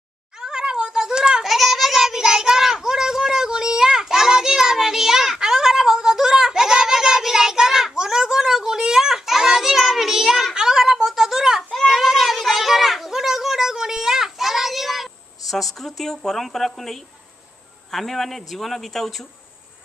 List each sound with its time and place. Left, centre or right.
0.4 s cat: centre
1.4 s child singing: centre
10.5 s a sound: centre
17.9 s a man's voice: centre